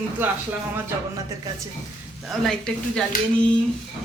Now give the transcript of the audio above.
কিন্তু আসলাম আমার জগন্নাথের কাছে, তাও লাইটটা একটু জ্বালিয়ে নিই।